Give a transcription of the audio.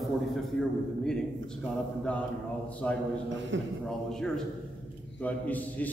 45th year we've been meeting. It's gone up and down and all sideways and everything for all those years. But he